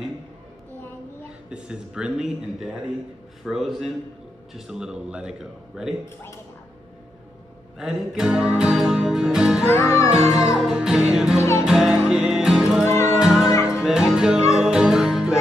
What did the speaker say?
Daddy. This is Brynlee and Daddy, Frozen. Just a little Let It Go. Ready? Let it go. Let it go, let it go. Can't hold it back anymore. Let it go.